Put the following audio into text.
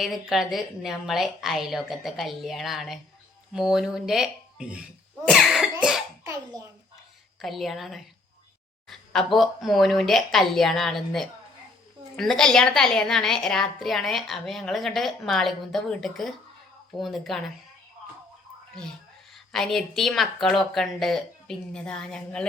നിൽക്കുന്നത് നമ്മളെ അയലോക്കത്തെ കല്യാണമാണ്. മോനുവിന്റെ കല്യാണമാണ്. അപ്പോൾ മോനുവിന്റെ കല്യാണമാണിന്ന്. ഇന്ന് കല്യാണ തലേന്നാണ്, രാത്രിയാണ്. അപ്പോൾ ഞങ്ങൾ ഇങ്ങോട്ട് മാളികുന്നത്തെ വീട്ടിക്ക് പോന്നിക്കാണ്. അനിയത്തി മക്കളും ഒക്കെ ഉണ്ട്. പിന്നെതാ ഞങ്ങൾ.